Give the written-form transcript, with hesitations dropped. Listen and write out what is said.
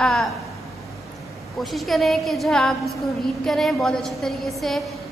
कोशिश करें कि जो है आप इसको रीड करें बहुत अच्छे तरीके से।